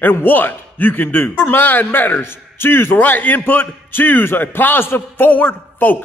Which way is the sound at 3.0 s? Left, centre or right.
Left.